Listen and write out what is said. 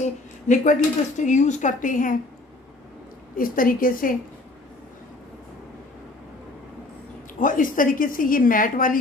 Liquid lipstick use करते हैं इस तरीके से, और इस तरीके से ये मैट वाली।